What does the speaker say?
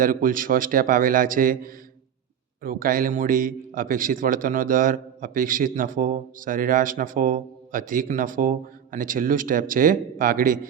કુલ 6 step આવેલા છે. રોકાયેલી મૂડી, અપેક્ષિત વળતરનો દર, અપેક્ષિત નફો, સરેરાશ નફો, અધિક નફો અને છેલ્લું સ્ટેપ છે પાઘડી.